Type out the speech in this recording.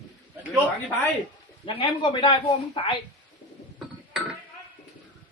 หลังนี้ไป ยังไงมึงก็ไม่ได้เพราะว่ามึงตาย